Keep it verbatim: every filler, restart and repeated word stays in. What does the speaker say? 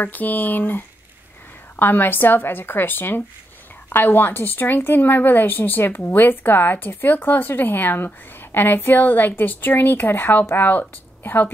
Working on myself as a Christian. I want to strengthen my relationship with God to feel closer to Him, and I feel like this journey could help out, help.